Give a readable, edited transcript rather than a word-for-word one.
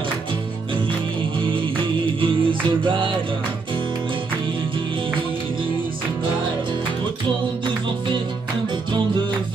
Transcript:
He is a rider. He is a rider. We tronden van ver en we tronden.